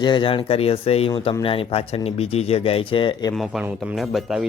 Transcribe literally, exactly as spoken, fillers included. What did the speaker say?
જે જાણકારી હશે એ હું તમને આની પાછળની બીજી જે ગાય છે એમાં પણ હું તમને બતાવી.